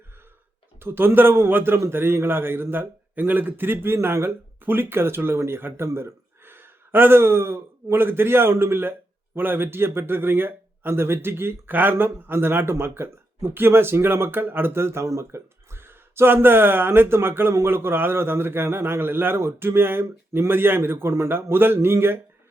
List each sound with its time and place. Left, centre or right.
0.8 s a man's voice: right